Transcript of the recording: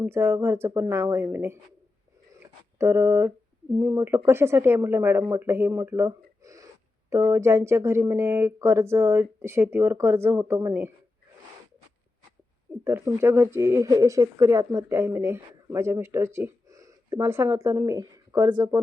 तुमचं घरचं पण नाव आहे म्हणे. तर मी म्हटलं कशासाठी आहे म्हटलं मॅडम म्हटलं हे म्हटलं. तर ज्यांच्या घरी म्हणे कर्ज, शेतीवर कर्ज होतं म्हणे, तर तुमच्या घरची हे शेतकरी आत्महत्या आहे म्हणे माझ्या मिस्टरची. तुम्हाला सांगितलं ना मी कर्ज पण.